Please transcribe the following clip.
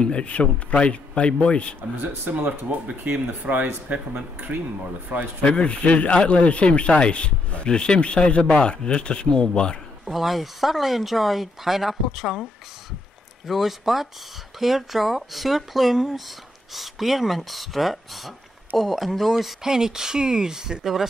It sold Fry's Five Boys. And was it similar to what became the Fry's Peppermint Cream or the Fry's Chocolate It was exactly the same size. Right. The same size of bar, just a small bar. Well, I thoroughly enjoyed pineapple chunks, rosebuds, pear drops, sewer plumes, spearmint strips. Oh, and those penny chews. They were a